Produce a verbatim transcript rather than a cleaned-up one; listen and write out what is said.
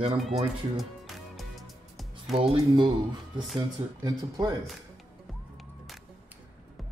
Then I'm going to slowly move the sensor into place.